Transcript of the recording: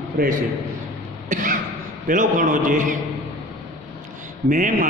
રહેશે. પહેલો ઉખાણો છે, મેં.